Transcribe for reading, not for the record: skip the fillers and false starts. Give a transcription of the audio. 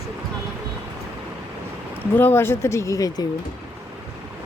ওষুধ খাওয়া লাগবে। বুড়ো বয়সে তো ঠিকই খাইতে হইব।